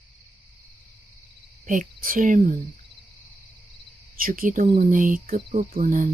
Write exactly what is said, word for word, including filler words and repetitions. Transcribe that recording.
백칠 문. 주기도문의 끝부분은.